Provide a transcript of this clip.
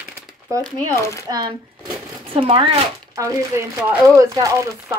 Both meals. Tomorrow, oh, here's the enchilada. Oh, it's got all the